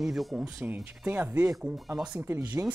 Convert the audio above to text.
Nível consciente. Tem a ver com a nossa inteligência.